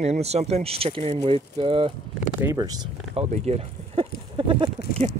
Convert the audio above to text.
In with something. She's checking in with neighbors. Oh, they get.